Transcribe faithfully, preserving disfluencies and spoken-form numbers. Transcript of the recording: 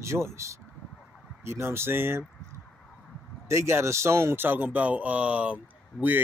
Joyce. You know what I'm saying? They got a song talking about uh, we're